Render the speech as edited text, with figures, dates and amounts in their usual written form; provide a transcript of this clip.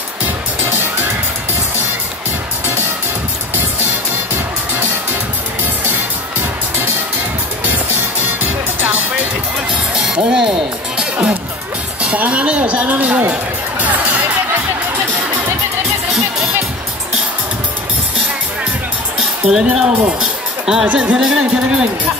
Oke. Sanane yo, sanane yo. Balene ra apa? Ah, sik dereng-dereng, dereng-dereng.